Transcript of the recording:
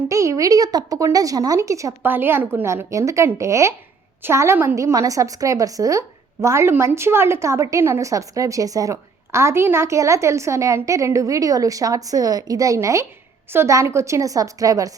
అంటే ఈ వీడియో తప్పకుండా జనానికి చెప్పాలి అనుకున్నాను. ఎందుకంటే చాలామంది మన సబ్స్క్రైబర్స్ వాళ్ళు మంచి వాళ్ళు కాబట్టి నన్ను సబ్స్క్రైబ్ చేశారు. అది నాకు ఎలా తెలుసు అని అంటే 2 వీడియోలు షార్ట్స్ ఇదైనాయి. సో దానికి వచ్చిన సబ్స్క్రైబర్స్.